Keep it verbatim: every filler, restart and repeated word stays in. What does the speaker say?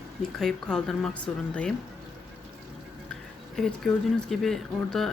Yıkayıp kaldırmak zorundayım. Evet, gördüğünüz gibi orada.